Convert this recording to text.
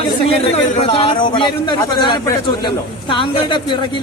ഉയരുന്ന ഒരു പ്രധാനപ്പെട്ട ചോദ്യം, താങ്കളുടെ പിറകിൽ.